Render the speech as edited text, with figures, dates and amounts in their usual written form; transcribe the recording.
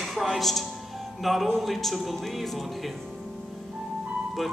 Christ not only to believe on him, but